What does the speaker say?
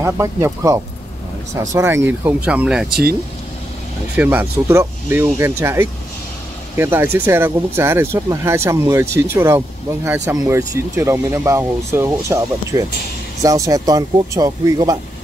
Hatchback nhập khẩu, sản xuất 2009. Đấy, phiên bản số tự động Daewoo Gentra X. Hiện tại chiếc xe đang có mức giá đề xuất là 219 triệu đồng. Vâng, 219 triệu đồng bên em bao hồ sơ hỗ trợ vận chuyển, giao xe toàn quốc cho quý vị các bạn.